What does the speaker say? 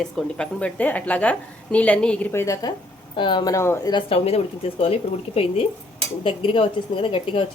చేసుకోండి. పక్కన పెడితే అట్లాగా నీళ్ళన్నీ ఎగిరిపోయేదాకా మనం ఇలా స్టవ్ మీద ఉడికించేసుకోవాలి. ఇప్పుడు ఉడికిపోయింది, దగ్గరగా వచ్చేసింది కదా, గట్టిగా.